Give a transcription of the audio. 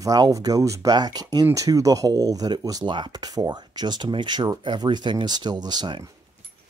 Valve goes back into the hole that it was lapped for, just to make sure everything is still the same.